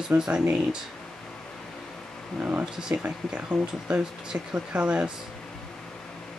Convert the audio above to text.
Prismas I need. I'll have to see if I can get hold of those particular colours.